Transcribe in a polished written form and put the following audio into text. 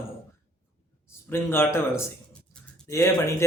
Spring ஆட்ட வேலை செய்யும். இதே பண்ணிகிட்டே.